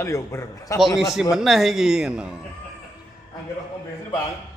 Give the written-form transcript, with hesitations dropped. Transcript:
Yo ber. Kok ngisi meneh iki ngono. Angger pom bensin, Bang.